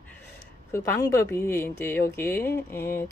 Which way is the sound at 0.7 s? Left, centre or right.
Centre.